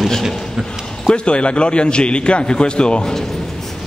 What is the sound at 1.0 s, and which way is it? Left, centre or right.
A man's voice, left.